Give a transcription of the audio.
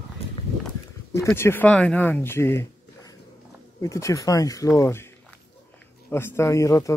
Uite ce fain, Angie! Uite ce fain flori! Asta e.